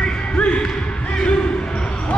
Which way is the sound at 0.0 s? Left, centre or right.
Left.